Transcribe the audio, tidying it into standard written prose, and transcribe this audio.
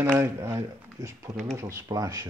Then I just put a little splash